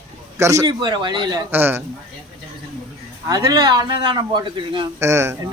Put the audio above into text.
போகிற வழியில் அதில் அன்னதானம் போட்டுக்கிட்டுங்க.